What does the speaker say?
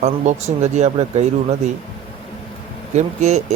Unboxing હજી આપણે કર્યું નથી, કેમ કે.